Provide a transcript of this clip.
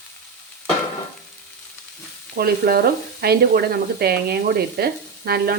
കോളിഫ്ലവറും അതിന്റെ കൂടെ നമുക്ക് തേങ്ങയും കൂടി ഇട്ട് നല്ലോണം.